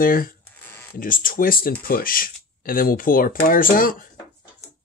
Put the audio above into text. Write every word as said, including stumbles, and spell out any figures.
There, and just twist and push. And then we'll pull our pliers out.